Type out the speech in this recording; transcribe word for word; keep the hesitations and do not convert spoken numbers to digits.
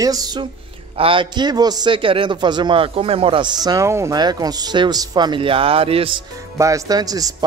Isso. Aqui você querendo fazer uma comemoração, né, com seus familiares, bastante espaço.